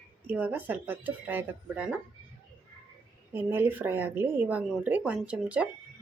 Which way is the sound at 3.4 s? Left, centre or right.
Centre.